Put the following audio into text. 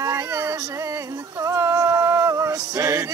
Жінко.